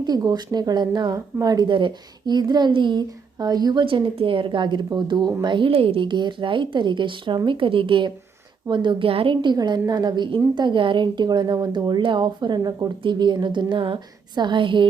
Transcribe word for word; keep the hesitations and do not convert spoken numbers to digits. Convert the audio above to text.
ಘೋಷಣೆಗಳನ್ನು ಮಾಡಿದ್ದಾರೆ. ಇದರಲ್ಲಿ ಯುವ ಜನತೆಯರಿಗಾಗಿರ್ಬೋದು, ಮಹಿಳೆಯರಿಗೆ, ರೈತರಿಗೆ, ಶ್ರಮಿಕರಿಗೆ ಒಂದು ಗ್ಯಾರಂಟಿಗಳನ್ನು, ನಾವು ಇಂಥ ಗ್ಯಾರಂಟಿಗಳನ್ನು ಒಂದು ಒಳ್ಳೆಯ ಆಫರನ್ನು ಕೊಡ್ತೀವಿ ಅನ್ನೋದನ್ನು ಸಹ ಹೇಳಿ.